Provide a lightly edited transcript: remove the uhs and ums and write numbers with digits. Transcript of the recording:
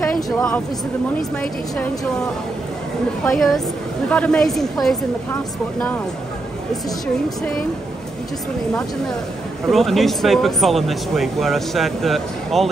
Changed a lot. Obviously, the money's made it change a lot. And the players, we've had amazing players in the past, but now it's a stream team. You just wouldn't imagine that. I wrote a newspaper column this week where I said that all